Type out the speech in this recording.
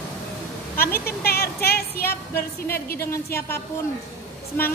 Kami tim TRC siap bersinergi dengan siapapun. Semangat.